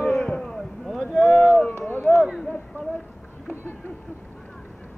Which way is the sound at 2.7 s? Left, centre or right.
Right.